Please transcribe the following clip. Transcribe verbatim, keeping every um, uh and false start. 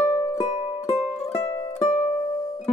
(no speech)